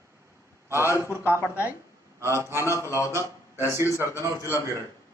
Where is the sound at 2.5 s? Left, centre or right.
Left.